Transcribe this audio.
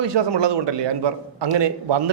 വിശ്വാസമുള്ളത് കൊണ്ടല്ലേ അൻവർ അങ്ങനെ വന്നിട്ട്.